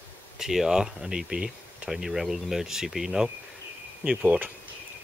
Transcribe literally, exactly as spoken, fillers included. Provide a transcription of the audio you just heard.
T R and E B, Tiny Rebel and Emergency B now, Newport.